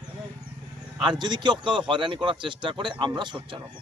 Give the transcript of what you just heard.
আর যদি কেউ কেউ হয়রানি করার চেষ্টা করে আমরা সোচ্চার হবো।